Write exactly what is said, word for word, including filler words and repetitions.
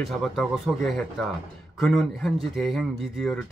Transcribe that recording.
잡았다고 소개했다. 그는 현지 대행 미디어를.